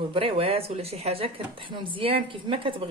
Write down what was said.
بريوات ولا شي حاجة، كطحنوا مزيان كيف ما كتبغي.